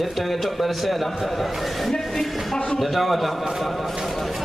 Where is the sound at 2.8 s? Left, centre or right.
Centre.